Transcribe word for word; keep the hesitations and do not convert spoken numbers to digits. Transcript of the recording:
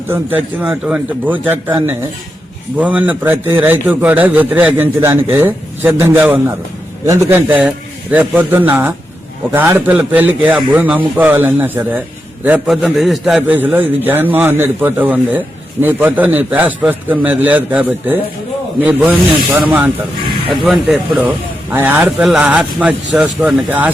ప్రభుత్వం తెచ్చినటువంటి భూ చట్టాన్ని భూమిని ప్రతి రైతు కూడా వ్యతిరేకించడానికి సిద్ధంగా ఉన్నారు. ఎందుకంటే రేపొద్దున్న ఒక ఆడపిల్ల పెళ్లికి ఆ భూమి అమ్ముకోవాలన్నా సరే, రేపొద్దున్న రిజిస్టర్ ఆఫీసులో ఇది జగన్మోహన్ రెడ్డి ఫోటో ఉంది, నీ ఫోటో నీ పాస్ పుస్తకం మీద లేదు కాబట్టి నీ భూమిని నేను కొనమా అంటారు. అటువంటి ఇప్పుడు ఆ ఆడపిల్ల ఆత్మహత్య చేసుకోవడానికి.